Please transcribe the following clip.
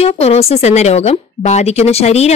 osteoporosis എന്ന രോഗം ബാധിക്കുന്ന ശരീര